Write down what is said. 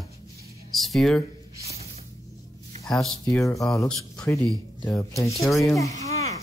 Sphere, half sphere. Oh, looks pretty. The planetarium. Looks like a hat.